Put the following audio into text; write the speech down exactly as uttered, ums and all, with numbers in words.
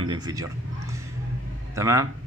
بينفجر. تمام.